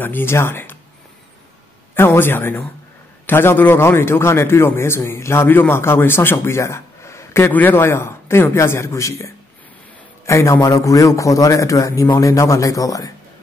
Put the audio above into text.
မြင်ကြရတယ်။အံ့ဩစရာပဲနော်။ဒါကြောင့်သူတော်ကောင်းတွေဒုက္ခနဲ့တွေ့တော့မယ်ဆိုရင်လာပြီးတော့မှကာကွယ်စောင့်ရှောက်ပေးကြတာ။ကဲဂူထဲသွားရအောင်။တင့်ကိုပြစရာတခုရှိတယ်။အဲဒီနောက်မှာတော့ဂူထဲကိုခေါ်သွားတဲ့အတွက်နီမောင်လည်းနောက်ကလိုက်သွားပါတယ်။